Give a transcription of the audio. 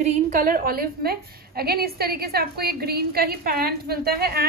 Green colour olive में again इस तरीके से आपको ये ग्रीन का ही पैंट मिलता है।